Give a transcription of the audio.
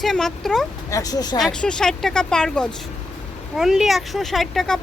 মাত্র 160। 160 টাকা পার গজ, অনলি 160 টাকা।